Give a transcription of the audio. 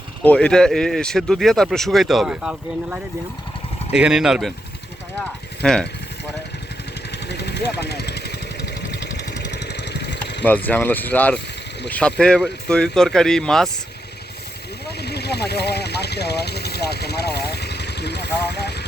ও, এটা সেদ্ধ দিয়ে তারপরে শুকাইতে হবে। কালকে এনে লাইরে দিম। এখানেই নাড়বেন। শুকায়া। হ্যাঁ। পরে এরকম দিয়ে বানায়। বাস, ঝামেলা শেষ। আর সাথে তরি তরকারি, মাছ। এগুলো তো বিশ্রাম হয়, মারতে হয়, নদীতে আছে মারা হয়, কিনে খাওয়া যায়।